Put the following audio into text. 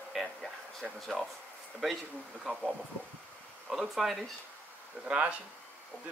En ja, zeg maar zelf, een beetje groen, dat knapt allemaal van op. Wat ook fijn is, de garage. Op dit